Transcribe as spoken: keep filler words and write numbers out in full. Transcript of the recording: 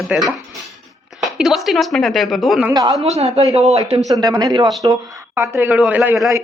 ಅಂತ ಎಲ್ಲ. ಇದು ವರ್ಸ್ಟ್ ಇನ್ವೆಸ್ಟ್ಮೆಂಟ್ ಅಂತ ಹೇಳ್ಬೋದು. ನಂಗೆ ಆಲ್ಮೋಸ್ಟ್ ನನ್ನ ಹತ್ರ ಇರೋ ಐಟಮ್ಸ್ ಅಂದರೆ ಮನೇಲಿರೋ ಅಷ್ಟು ಪಾತ್ರೆಗಳು ಅವೆಲ್ಲ ಇವೆಲ್ಲ.